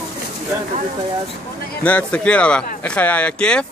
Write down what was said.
נועה, תסתכלי עליו, איך היה? היה כיף?